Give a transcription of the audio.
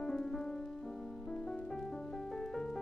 (no speech)